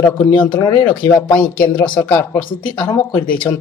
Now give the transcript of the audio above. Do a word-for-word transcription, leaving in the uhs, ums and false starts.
ନିୟନ୍ତ୍ରଣରେ ରଖିବା ପାଇଁ କେନ୍ଦ୍ର ସରକାର ପ୍ରସ୍ତୁତି ଆରମ୍ଭ କରିଦେଇଛନ୍ତି।